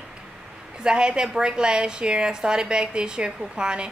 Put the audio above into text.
Because I had that break last year. I started back this year couponing.